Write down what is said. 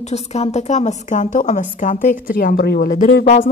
Secant ەکە، ئەمە secant ە و ئەمە secant ە، یەکتریان بڕیوە لە دەرەوەی بازنە.